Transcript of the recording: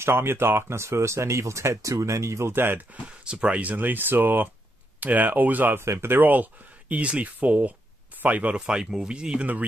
Army of Darkness first, then Evil Dead 2, and then Evil Dead, surprisingly. So, yeah, always have thing. But they're all easily 4, 5 out of 5 movies. Even the